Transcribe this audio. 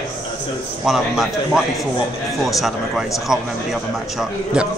One other match. It might be four Salamagreats. I can't remember the other matchup. Yeah.